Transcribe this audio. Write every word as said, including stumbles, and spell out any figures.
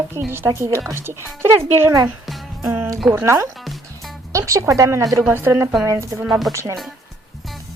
Gdzieś takiej wielkości. Teraz bierzemy mm, górną i przykładamy na drugą stronę pomiędzy dwoma bocznymi.